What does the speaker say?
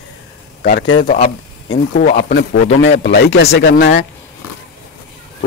करके। तो अब इनको अपने पौधों में अप्लाई कैसे करना है, तो